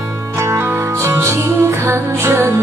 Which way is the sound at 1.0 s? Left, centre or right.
Right.